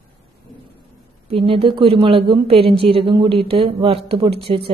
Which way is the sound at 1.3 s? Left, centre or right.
Right.